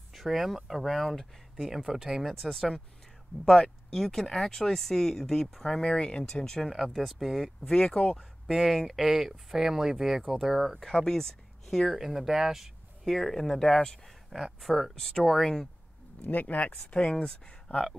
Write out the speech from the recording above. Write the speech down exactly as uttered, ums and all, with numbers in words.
trim around the infotainment system, but you can actually see the primary intention of this vehicle being a family vehicle. There are cubbies here in the dash, here in the dash, uh, for storing knickknacks, things. Uh,